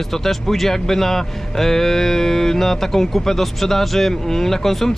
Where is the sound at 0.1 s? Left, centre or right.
Centre.